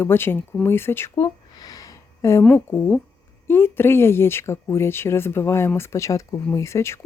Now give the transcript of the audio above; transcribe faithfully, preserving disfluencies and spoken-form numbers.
Глибоченьку мисочку, муку і три яєчка курячі розбиваємо спочатку в мисочку.